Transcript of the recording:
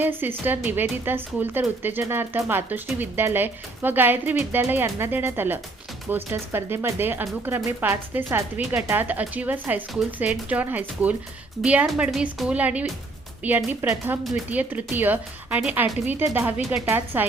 Sister Nivedita school तर उत्तेजनार्थ मातोश्री विद्यालय व गायत्री विद्यालय यांना देण्यात आलं. पोस्टर स्पर्धेमध्ये अनुक्रमे 5 ते 7वी गटात achievers high school, Saint John high school, BR Madavi school आणि यांनी प्रथम, द्वितीय, तृतीय आणि आठवी ते 10वी गटात साई.